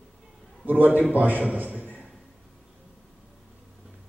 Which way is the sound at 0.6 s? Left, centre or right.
Right.